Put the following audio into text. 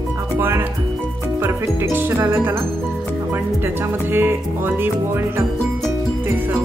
आपण perfect texture आलं त्याला. आपण त्याच्यामध्ये ऑलिव्ह ऑइल टाकू, ते सर्व.